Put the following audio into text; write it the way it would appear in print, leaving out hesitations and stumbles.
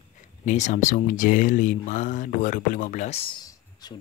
Ini Samsung J5 2015.